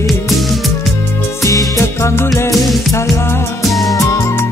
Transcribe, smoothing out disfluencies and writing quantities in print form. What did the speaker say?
සීත කඳුලැල් සලා.